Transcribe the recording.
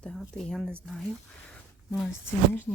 Встигати, я не знаю. Ну, ось ці нижні.